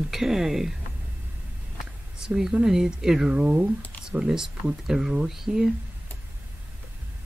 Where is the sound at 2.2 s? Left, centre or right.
Centre.